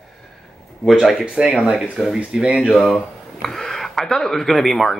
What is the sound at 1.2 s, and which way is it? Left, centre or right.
Speech, centre.